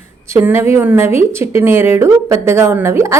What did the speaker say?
చిన్నవి ఉన్నవి చిట్టి నేరేడు, పెద్దగా ఉన్నవి.